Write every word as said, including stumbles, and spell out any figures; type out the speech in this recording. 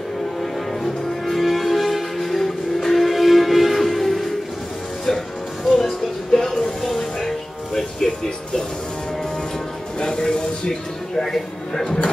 Sir, all escorts are down or falling back. Let's get this done. Valkyrie one six, this is Dragon.